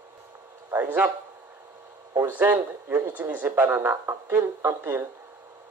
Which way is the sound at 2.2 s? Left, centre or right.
Right.